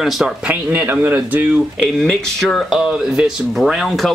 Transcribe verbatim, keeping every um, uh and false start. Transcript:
Going to start painting it. I'm going to do a mixture of this brown color.